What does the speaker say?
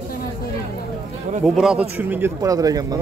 Bu brati tushirmay ketib boradir ekanman.